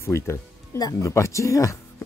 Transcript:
Uite. Da. După aceea.